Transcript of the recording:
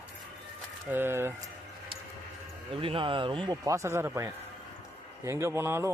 எப்படின்னா ரொம்ப பாசக்கார பையன். எங்கே போனாலும்.